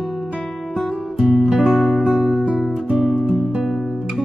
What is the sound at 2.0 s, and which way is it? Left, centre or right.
Music, centre.